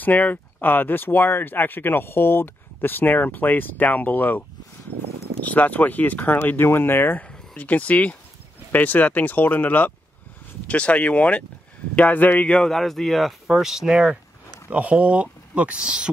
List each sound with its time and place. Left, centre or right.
0.0 s speech: left
7.5 s speech: left
10.7 s speech: left
12.5 s speech: centre
14.7 s speech: right
15.8 s speech: centre